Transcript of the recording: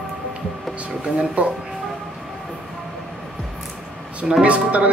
So, ganyan po. So, na-miss ko talaga.